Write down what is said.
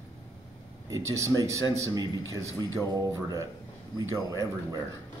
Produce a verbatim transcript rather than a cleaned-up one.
It just makes sense to me because we go over to, we go everywhere.